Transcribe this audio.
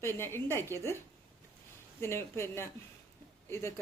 പിന്നെ ഉണ്ടാക്കിയത്. ഇതിന് പിന്നെ ഇതൊക്കെ.